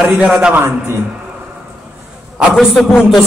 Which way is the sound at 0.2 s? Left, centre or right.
Centre.